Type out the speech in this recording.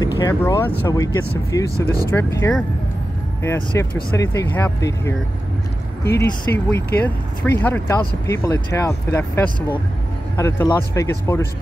The camera on so we get some views of the strip here and see if there's anything happening here. EDC weekend, 300,000 people in town for that festival out at the Las Vegas Motor.